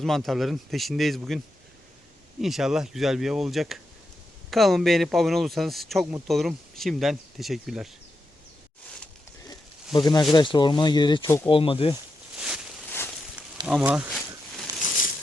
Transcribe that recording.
Mantarların peşindeyiz bugün. İnşallah güzel bir av olacak. Kanalımı beğenip abone olursanız çok mutlu olurum. Şimdiden teşekkürler. Bakın arkadaşlar, ormana gireli çok olmadı. Ama